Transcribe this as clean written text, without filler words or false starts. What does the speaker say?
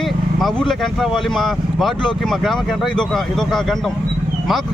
మా ఊర్లోకి ఎంటర్ అవ్వాలి, మా వార్డులోకి, మా గ్రామానికి ఎంటర్, ఇదొక గండం మాకు.